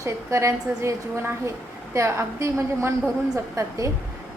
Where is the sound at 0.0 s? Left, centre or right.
Right.